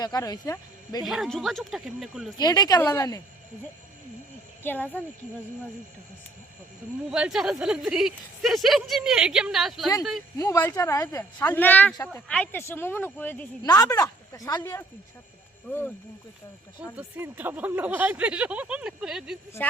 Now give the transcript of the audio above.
বেকার হইছে বেডি। হ্যাঁ, যোগাযোগটা কেমনে করলো? কেটে কেলা জানে। কেলা জানে কিবা যোগাযোগটা করছে। মোবাইল ছাড়া চলে তুই শেষে ইঞ্জিনিয়ার কেমনে আসলাম তুই? মোবাইল ছাড়া আইতে শালি না। আছে সাথে। আইতেছে মনে করে দিছি। না বেড়া, একটা শালি আছে সাথে। ও। কত চিন্তা ভাবনা ভাই, সব মনে করে দিছিস।